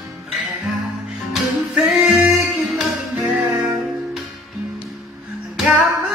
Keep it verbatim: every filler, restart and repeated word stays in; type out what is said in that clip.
But I couldn't think of nothing else. I got my